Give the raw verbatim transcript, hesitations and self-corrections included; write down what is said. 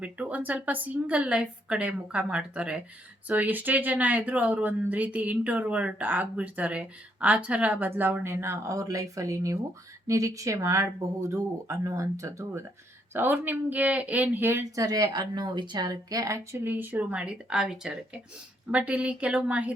ಬಿಟ್ಟು ಒಂದು ಸ್ವಲ್ಪ ಸಿಂಗಲ್ ಲೈಫ್ ಕಡೆ ಮುಖ ಮಾಡ್ತಾರೆ. ಸೊ ಎಷ್ಟೇ ಜನ ಇದ್ದರೂ ಅವರು ಒಂದು ರೀತಿ ಇಂಟ್ರೋವರ್ಟ್ ಆಗಿಬಿಡ್ತಾರೆ. ಆ ಥರ ಬದಲಾವಣೆನ ಅವ್ರ ಲೈಫಲ್ಲಿ ನೀವು ನಿರೀಕ್ಷೆ ಮಾಡಬಹುದು ಅನ್ನುವಂಥದ್ದು. ಸೊ ಅವ್ರು ನಿಮಗೆ ಏನು ಹೇಳ್ತಾರೆ ಅನ್ನೋ ವಿಚಾರಕ್ಕೆ ಆ್ಯಕ್ಚುಲಿ ಶುರು ಮಾಡಿದ್ದು ಆ ವಿಚಾರಕ್ಕೆ. ಬಟ್ ಇಲ್ಲಿ ಕೆಲವು ಮಾಹಿತಿ.